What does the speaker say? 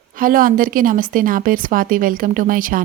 Hello అందరికీ నమస్తే, నా పేరు Swathi. Welcome to my channel.